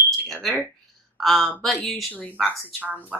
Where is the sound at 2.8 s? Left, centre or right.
Right.